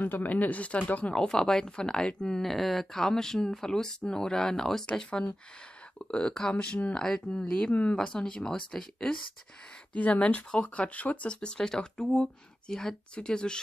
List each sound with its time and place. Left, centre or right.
0.0 s speech: left
1.1 s speech: centre
2.4 s speech: centre
9.9 s speech: left